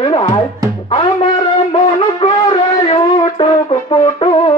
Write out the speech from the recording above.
আমার মন করে উটুক পুটুক।